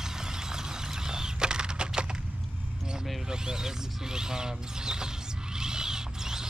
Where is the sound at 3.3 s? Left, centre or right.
Right.